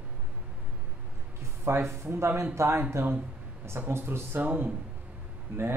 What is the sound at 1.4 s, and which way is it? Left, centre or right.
Speech, right.